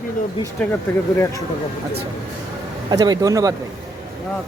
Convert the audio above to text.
Kilo 20 টাকা থেকে ধরে 100 টাকা। আচ্ছা আচ্ছা ভাই, ধন্যবাদ ভাই।